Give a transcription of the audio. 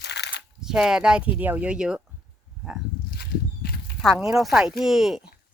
แช่ได้ทีเดียวเยอะๆค่ะ ถังนี้เราใส่ที่